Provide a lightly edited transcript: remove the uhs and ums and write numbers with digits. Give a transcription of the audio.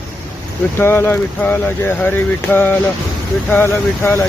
Vitthal Vitthal Jai Hari Vitthal Vitthal Vitthal.